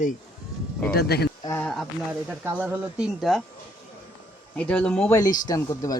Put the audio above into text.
এটা দেখেন, আপনার এটার কালার হলো তিনটা। এটা হলো মোবাইল স্ট্যান্ড করতে পারবে।